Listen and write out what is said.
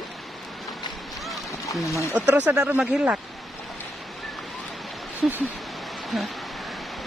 Namang otro sa daro maghilak.